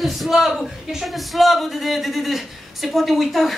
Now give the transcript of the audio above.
De slabă, e așa de slabă, se poate uita.